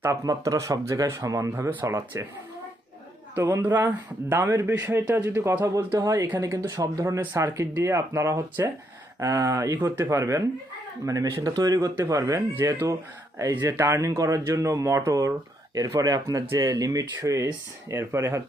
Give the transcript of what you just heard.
তাপমাত্রা সব জায়গায় সমানভাবে ছড়াচ্ছে। তো বন্ধুরা, দামের বিষয়টা যদি কথা বলতে হয়, এখানে কিন্তু সব ধরনের সার্কিট দিয়ে আপনারা হচ্ছে করতে পারবেন, মানে মেশিনটা তৈরি করতে পারবেন। যেহেতু এই যে টার্নিং করার জন্য মোটর, এরপরে আপনার যে লিমিট সুইচ, এরপরে হচ্ছে।